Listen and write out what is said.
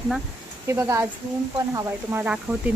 ना. हे बघा, अजून पण हवा आहे, तुम्हाला दाखवते.